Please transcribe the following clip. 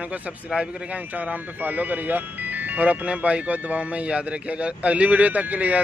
को सब्सक्राइब करिएगा, इंस्टाग्राम पे फॉलो करिएगा और अपने भाई को दुआओं में याद रखिएगा। अगली वीडियो तक के लिए।